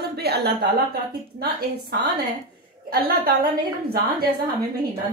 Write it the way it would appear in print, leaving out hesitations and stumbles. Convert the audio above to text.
पे अल्लाह ताला का कितना एहसान है कि अल्लाह ताला ने रमज़ान जैसा हमें महीना।